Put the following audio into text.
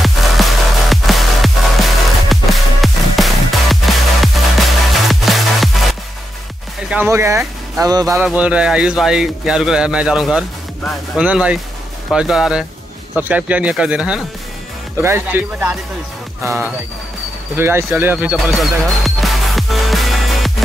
काम हो गया है, अब बाबा बोल रहे हैं आयुष भाई यहाँ रुक रहे हैं, मैं जा रहा हूँ घर। कुंदन भाई फर्स्ट बार आ रहे हैं, सब्सक्राइब किया नहीं कर देना है ना। तो गाइस बता देता हूँ इसको। हाँ तो फिर गाइस चले, फिर चप्पल चलते हैं घर।